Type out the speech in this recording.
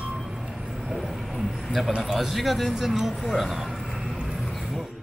やっぱなんか味が全然濃厚やな。